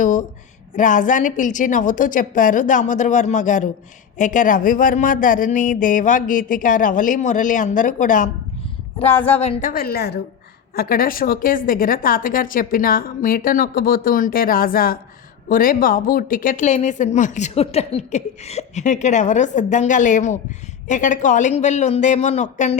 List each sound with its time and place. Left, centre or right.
0.0 s a woman's voice: left
9.0 s speech: centre
9.3 s a woman's voice: left